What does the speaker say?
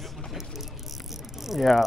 Yeah.